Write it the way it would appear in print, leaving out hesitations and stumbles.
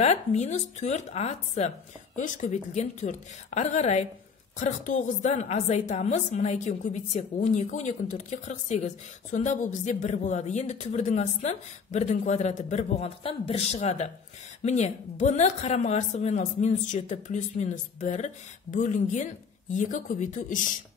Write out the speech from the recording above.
Минус 4 АС, 3 көбейтілген 4. Ары қарай 49-дан азайтамыз, мына екеуін көбейтсек 12, 12-ні 4-ке 48. Сонда бұл бізде 1 болады. Енді түбірдің астынан 1-дің квадраты 1 болғандықтан 1 шығады. Міне, бұны қарама-қарсымен алсақ, минус 7 плюс минус 1 бөлінген 2 көбейту 3.